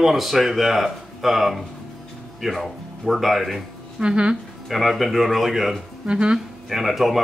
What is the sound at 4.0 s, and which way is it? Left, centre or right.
Speech, centre.